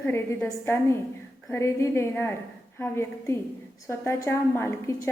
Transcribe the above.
खरेदी दस्ताने खरेदी देणार हा व्यक्ती स्वतःच्या मालकीच्या.